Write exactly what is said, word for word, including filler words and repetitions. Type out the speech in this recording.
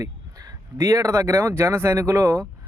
Theatre దగ్గరేమో జన సైనికులు.